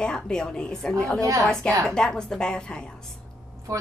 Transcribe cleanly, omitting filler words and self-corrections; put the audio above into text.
Building. It's a little Boy Scout, but that was the bathhouse. For